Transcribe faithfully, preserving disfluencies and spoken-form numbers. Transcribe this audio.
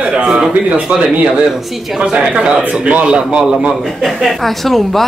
Sì, ma quindi la spada è mia, vero? Sì, certo. Eh, cazzo, molla, molla, molla. Ah, è solo un.